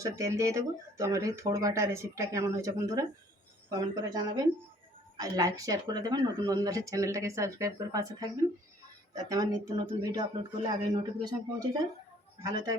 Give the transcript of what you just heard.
তেল দিয়ে দেবো। তো আমার এই থোড় বাটা রেসিপিটা কেমন হয়েছে বন্ধুরা কমেন্ট করে জানাবেন, আর লাইক শেয়ার করে দেবেন। নতুন বন্ধুরা চ্যানেলটাকে সাবস্ক্রাইব করে পাশে থাকবেন, তাতে আমার নিত্য নতুন ভিডিও আপলোড করলে আগে নোটিফিকেশান পৌঁছে যায়। ভালো থাকবেন।